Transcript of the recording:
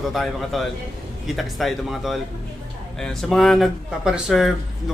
Tayo mga tol. Kita-kits tayo doon mga tol. Ayan, sa mga nagpapareserve.